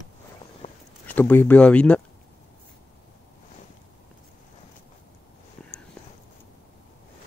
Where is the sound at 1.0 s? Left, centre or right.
Centre.